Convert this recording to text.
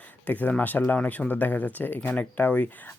দেখতেছেন মাশাআল্লাহ অনেক সুন্দর দেখা যাচ্ছে। এখানে একটা ওই।